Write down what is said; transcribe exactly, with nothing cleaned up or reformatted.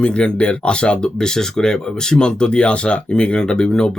ইমিগ্রেন্টদের আসা, বিশেষ করে সীমান্ত দিয়ে আসা ইমিগ্রেন্টরা বিভিন্ন।